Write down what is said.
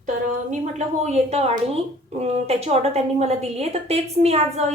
तर मी म्हटलं हो येतं आणि त्याची ऑर्डर त्यांनी मला दिली आहे, तर तेच मी आज.